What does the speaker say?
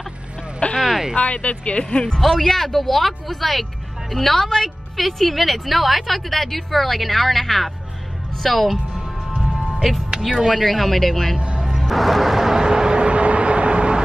Hi. All right, that's good. Oh yeah, the walk was like, not like 15 minutes. No, I talked to that dude for like an hour and a half. So, if you're wondering how my day went.